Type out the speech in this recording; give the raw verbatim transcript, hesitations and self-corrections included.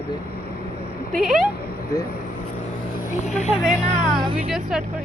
দে। দে। দে। দে না, video start করি।